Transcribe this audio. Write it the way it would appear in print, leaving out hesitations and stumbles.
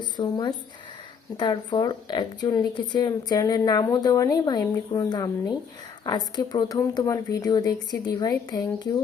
So much. তারপর একজন লিখেছে, চ্যানেলের নামও দেওয়া নেই বা এমনি কোনো নাম নেই, আজকে প্রথম তোমার ভিডিও দেখছি দিভাই, thank you.